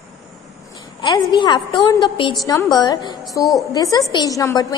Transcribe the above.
As we have turned the page number, so this is page number